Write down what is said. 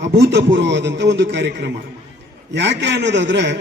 ಅಭೂತಪೂರ್ವವಾದಂಥ ಒಂದು ಕಾರ್ಯಕ್ರಮ. ಯಾಕೆ ಅನ್ನೋದಾದ್ರೆ,